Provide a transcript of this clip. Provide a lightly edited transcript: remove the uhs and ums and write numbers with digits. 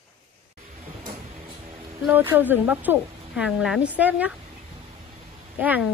Lô trâu rừng bóc trụ, hàng lá mít xếp nhá. Cái hàng.